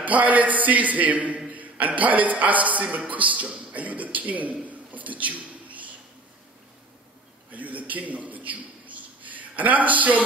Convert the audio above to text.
Pilate sees him and Pilate asks him a question. Are you the king of the Jews? Are you the king of the Jews? And I'm sure